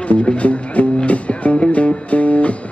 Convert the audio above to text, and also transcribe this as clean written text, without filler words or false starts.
(no speech)